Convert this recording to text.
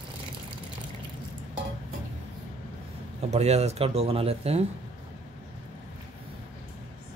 अब बढ़िया से इसका डो बना लेते हैं।